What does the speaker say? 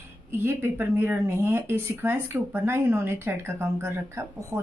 ये paper mirror नहीं है, ये सीक्वेंस के ऊपर ना इन्होंने थ्रेड का काम कर रखा है, बहुत।